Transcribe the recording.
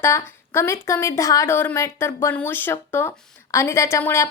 आता कमीत कमी 10 डोरमॅट तर बनवू शकतो आणि त्याच्यामुळे.